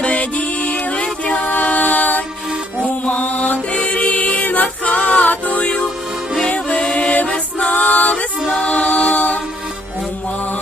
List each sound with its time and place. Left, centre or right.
0.0 s music: left
8.4 s music: left